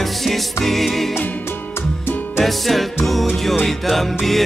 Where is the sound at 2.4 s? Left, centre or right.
Centre.